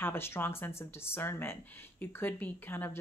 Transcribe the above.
Have a strong sense of discernment. You could be kind of